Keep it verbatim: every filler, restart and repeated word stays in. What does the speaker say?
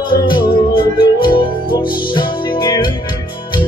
Look for something new.